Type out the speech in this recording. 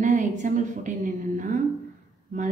example 14 என்னென்னா,